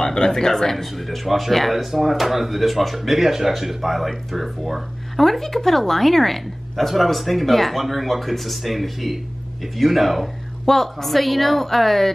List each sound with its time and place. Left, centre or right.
0.0 s speech: left
0.9 s speech: centre